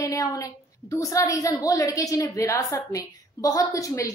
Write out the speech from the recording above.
लेने हैं उन्हें। दूसरा रीजन, वो लड़के जिन्हें विरासत में बहुत कुछ मिल